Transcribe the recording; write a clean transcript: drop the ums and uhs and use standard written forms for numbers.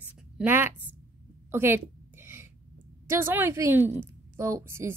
Max. Okay, there's only 3 votes. Is